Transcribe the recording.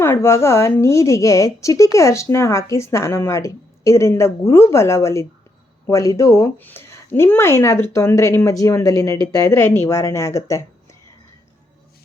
ಮಾಡುವಾಗ ನೀರಿಗೆ ಚಿಟಿಕೆ ಅರಿಶಿನ ಹಾಕಿ ಸ್ನಾನ ಮಾಡಿ. ಇದರಿಂದ ಗುರು ಬಲ ಒಲಿದು ನಿಮ್ಮ ಏನಾದರೂ ತೊಂದರೆ ನಿಮ್ಮ ಜೀವನದಲ್ಲಿ ನಡೀತಾ ಇದ್ದರೆ ನಿವಾರಣೆ ಆಗುತ್ತೆ.